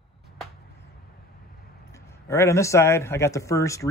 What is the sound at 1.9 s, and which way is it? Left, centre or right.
A man's voice, centre.